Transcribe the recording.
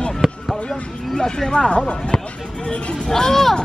Hold on, you gotta stay in line. Hold on.